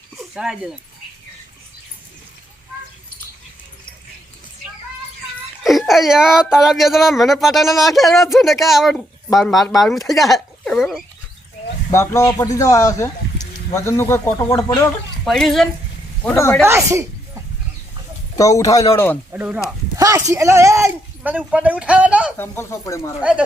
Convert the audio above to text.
ચડાવી દે. અయ్યા, તારા બે જણા મને પાટાના નાખ્યા છે ને કે હવે બાર બાર બારમું થઈ જાય. બાટલો પટી જવા આવ્યો છે. વજનનું કોઈ કોટો વોટ પડ્યો કે? પડ્યું છે ને? ખોટો પડ્યો. હાશી. તો ઉઠાવી લડવાનું. અડો ઉઠાવ. હાશી, એટલે એ મને ઉપર નહીં ઉઠાવવાનો. સંપલ સો પડે મારો. એ.